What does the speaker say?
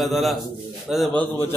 ताला।